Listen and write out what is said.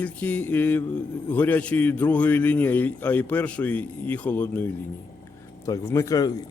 Тільки горячої другої лінії, а й першої, і холодної лінії. Так, вмикаю.